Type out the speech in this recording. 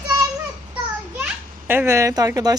Evet arkadaşlar.